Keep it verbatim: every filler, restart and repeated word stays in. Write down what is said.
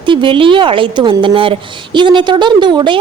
வெளியே அழைத்து வந்தனர். இதனைத் தொடர்ந்து உடைய.